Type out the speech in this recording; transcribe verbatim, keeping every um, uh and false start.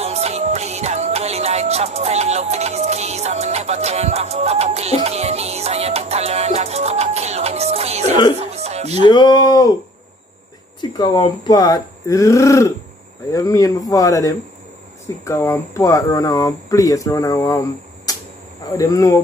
Sleep, bleed and dwelling. I chop, fell in love with these keys. I never turn back. Pop a pill in your knees and you better learn that. Cop a kill when you squeeze it. So we serve. Yo! Chica one part. I mean my father them. Chica one part run a one place, run a one. How them know.